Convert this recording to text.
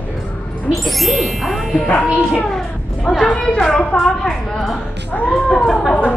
Me, it's me. Me. 我終於做到花瓶啦！